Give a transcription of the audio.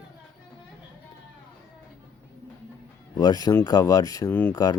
వర్షం.